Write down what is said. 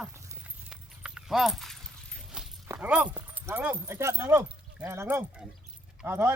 มา นั่งลง นั่งลง ไอ้จัดนั่งลง แน่ นั่งลง เอาถอย